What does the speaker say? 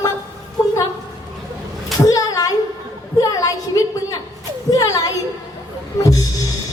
มึงทำ เพื่ออะไร เพื่ออะไรชีวิตมึงอะเพื่ออะไร